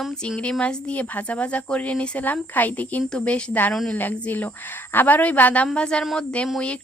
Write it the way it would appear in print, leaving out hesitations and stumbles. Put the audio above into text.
চিংড়ি মাছ দিয়ে ভাজা ভাজা করে নিয়েছিলাম, খাইতে কিন্তু বেশ দারুণই লাগছিল। আবার ওই বাদাম ভাজার মধ্যে মুই।